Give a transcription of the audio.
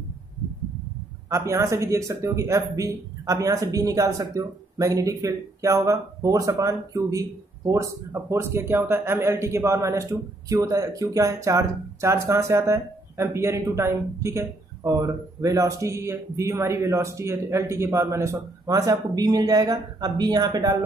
आप यहाँ से भी देख सकते हो कि एफ बी, आप यहाँ से बी निकाल सकते हो। मैग्नेटिक फील्ड क्या होगा, force upon Q B. Force, अब फोर्स क्या होता है, M L T के पावर -2, क्यू होता है, क्यू क्या है, चार्ज, चार्ज कहाँ से आता है, ampere into time, ठीक है। और वेलोसिटी ही है, वी हमारी वेलोसिटी है, तो एल टी के पावर -1, वहाँ से आपको बी मिल जाएगा। अब बी यहाँ पे डाल लो।